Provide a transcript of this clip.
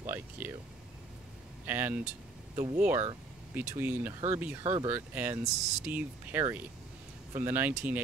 Like You, and the war between Herbie Herbert and Steve Perry from the 1980s.